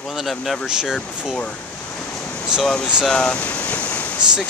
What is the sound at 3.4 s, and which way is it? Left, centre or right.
Waves, left.